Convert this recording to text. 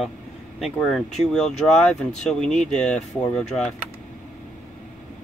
I think we're in two-wheel drive until we need a four-wheel drive.